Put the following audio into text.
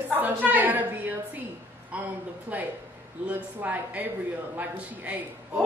So we got a BLT on the plate. Looks like Abriel, like what she ate.